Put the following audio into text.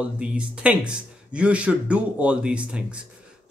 These things. You should do all these things.